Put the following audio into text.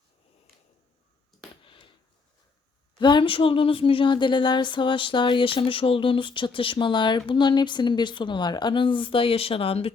Vermiş olduğunuz mücadeleler, savaşlar, yaşamış olduğunuz çatışmalar, bunların hepsinin bir sonu var. Aranızda yaşanan